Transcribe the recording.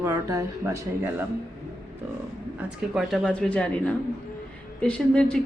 12টায় বাসায় গেলাম। তো আজকে কয়টা বাজবে জানি না। পেশেন্টদের যে